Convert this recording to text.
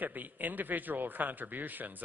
At the individual contributions.